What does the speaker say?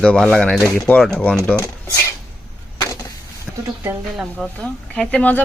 তো ভালো লাগে না, এটা কি পরোটা কোন তো? কতটুকু তেল দিলাম কত খাইতে মজা।